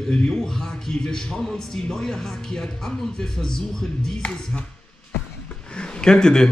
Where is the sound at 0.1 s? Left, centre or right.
Centre.